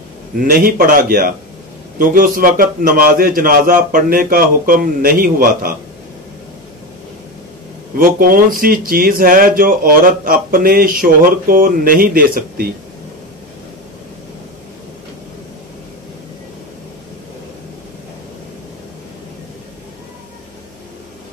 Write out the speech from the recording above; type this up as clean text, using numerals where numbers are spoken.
नहीं पढ़ा गया, क्योंकि उस वक़्त नमाज जनाजा पढ़ने का हुक्म नहीं हुआ था। वो कौन सी चीज़ है जो औरत अपने शोहर को नहीं दे सकती?